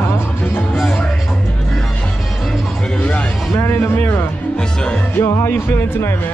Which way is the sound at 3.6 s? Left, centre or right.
Left.